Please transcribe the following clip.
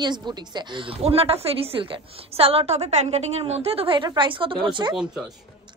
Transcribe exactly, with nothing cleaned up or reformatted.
বুটিক্সে। ওড়নাটা ফেরি সিল্কের, সালোয়ারটা হবে প্যান কাটিং এর মধ্যে। তো ভাই, এটার প্রাইস কত পড়ছে? তেরোশো পঞ্চাশ।